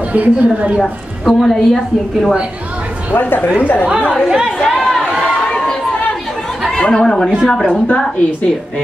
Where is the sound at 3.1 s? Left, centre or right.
Left.